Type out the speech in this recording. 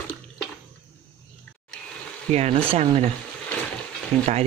Gà nó săn rồi nè. Hiện tại.